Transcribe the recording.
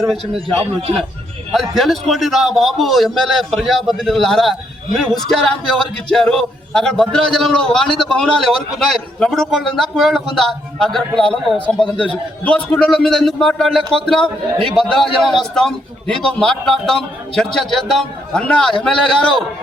Reservation జాబులు వచ్చినాయి. అది తెలుసుకోండి రా బాబు ఎమ్మెల్యే ప్రజాప్రతినిధులారా. మీరు ఉస్కే ర్యాంప్ ఎవరికి ఇచ్చారు? అక్కడ భద్రాచలంలో వాణిజ్య భవనాలు ఎవరికి ఉన్నాయి? రమణకోళ్ళు ఉందా, కోళ్ళకు ఉందా? అగ్ర కులాలు సంపాదన తెలుసు. దోసుకుంటల మీద ఎందుకు మాట్లాడలేకపోతున్నావు? నీ భద్రాచలం వస్తాం, నీతో మాట్లాడతాం, చర్చ చేద్దాం. అన్న ఎమ్మెల్యే గారు.